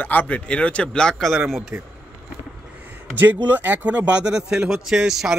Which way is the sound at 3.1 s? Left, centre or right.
Right.